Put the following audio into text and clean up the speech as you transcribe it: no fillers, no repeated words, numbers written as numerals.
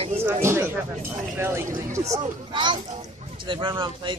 So after they have a full belly, do they run around and play?